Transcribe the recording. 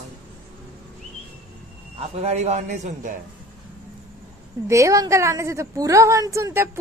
आपका गाड़ी का हॉर्न नहीं सुनता है। देव अंकल आने से तो पूरा हॉर्न सुनता है।